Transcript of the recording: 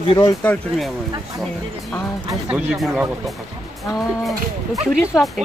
1월 달쯤에 하면 수확. 아, 그렇습니까? 노지귤하고 똑같습니다. 아, 그 귤이 수확.